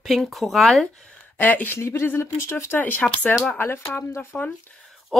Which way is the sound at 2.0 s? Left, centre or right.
Left.